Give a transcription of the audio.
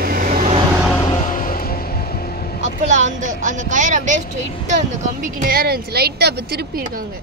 அப்போல்லாம் அந்த கயிறு அப்படியே ஸ்ட்ரைட்டாக அந்த கம்பிக்கு நேரம் இருந்துச்சு. லைட்டாக இப்போ திருப்பி இருக்காங்க.